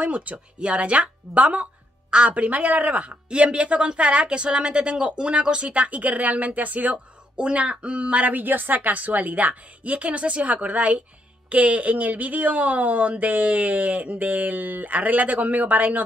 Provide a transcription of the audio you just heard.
Mucho. Y ahora ya vamos a Primark a la rebaja. Y empiezo con Zara, que solamente tengo una cosita y que realmente ha sido una maravillosa casualidad. Y es que no sé si os acordáis que en el vídeo del Arréglate conmigo para irnos